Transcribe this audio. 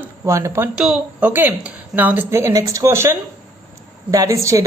1 upon 2. Okay, now this next question, that is 6.